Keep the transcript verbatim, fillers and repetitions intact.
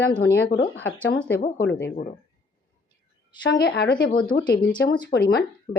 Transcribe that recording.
ধনিয়া গুঁড়ো, হাফ চামচ দেবো হলুদের গুঁড়ো, সঙ্গে আরও দেবো দু টেবিল চামচ পরিমাণ।